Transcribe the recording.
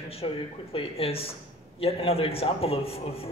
Show you quickly is yet another example of